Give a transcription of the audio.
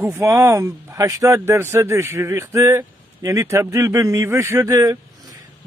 شکوفه هم 80 درصدش ریخته، یعنی تبدیل به میوه شده.